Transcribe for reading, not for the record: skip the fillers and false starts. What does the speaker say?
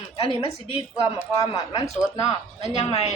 อันนี้มันสิดีกว่าหมอความมันสดเนาะมันยังใหม่